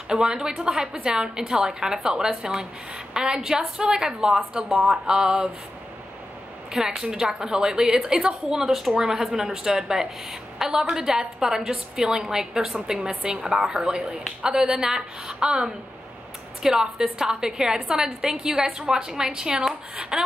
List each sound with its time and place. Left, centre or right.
0.1 s a woman's voice: centre
6.7 s a woman's voice: centre